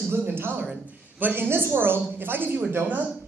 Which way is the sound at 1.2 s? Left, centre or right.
Right.